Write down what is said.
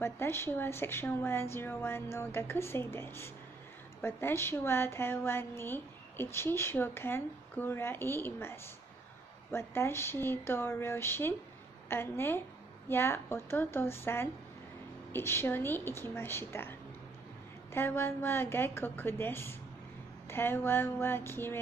私は Section 101の学生です。私は台湾に1週間ぐらいいます。私と両親、姉や弟さん、一緒に行きました。台湾は外国です。台湾はきれ